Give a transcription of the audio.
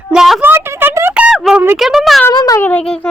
ഞാൻ ഫോട്ടോ എടുത്തിട്ടിരിക്കാം. മമ്മിക്കെന്നെ നാണം അങ്ങനെയൊക്കെ.